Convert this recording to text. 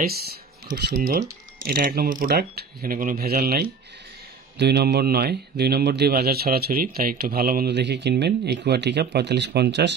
খুব সুন্দর। এটা 1 নম্বর প্রোডাক্ট, এখানে কোনো ভেজাল নাই। 2 নম্বর নয়, 2 নম্বর দিয়ে বাজার ছড়াছড়ি, তাই একটু ভালো মন্দ দেখে কিনবেন। একুয়াটিকা 45-50।